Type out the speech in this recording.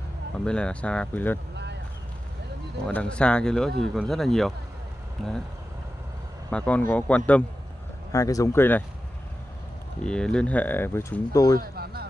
Còn bên này là Sara Quỳ Lân. Còn đằng xa kia nữa thì còn rất là nhiều. Đấy. Bà con có quan tâm hai cái giống cây này thì liên hệ với chúng tôi.